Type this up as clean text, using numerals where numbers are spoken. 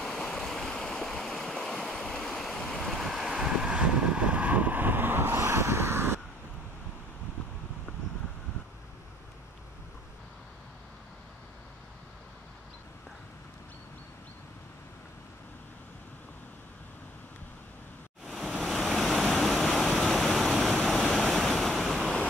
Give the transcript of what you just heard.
(no speech)